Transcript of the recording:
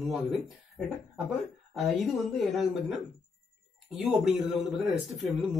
Move ஆகுது, ரைட்டா? அப்போ இது வந்து என்ன ஆகுது பார்த்தீங்கன்னா, யூ அப்படிங்கிறதுல வந்து பார்த்தீங்கன்னா ரெஸ்ட் ஃப்ரேம் வந்து.